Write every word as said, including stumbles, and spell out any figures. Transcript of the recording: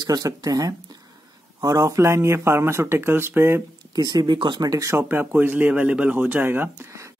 कर सकते हैं। और ऑफलाइन ये फार्मास्यूटिकल्स पे किसी भी कॉस्मेटिक शॉप पे आपको इजीली अवेलेबल हो जाएगा।